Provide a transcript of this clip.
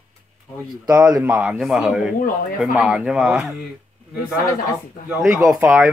可以。得，你慢啫嘛佢，燒好耐啊。佢慢啫嘛。可以。你睇下嘥晒時間。有呢個快。